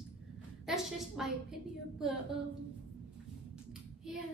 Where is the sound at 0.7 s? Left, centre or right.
Centre.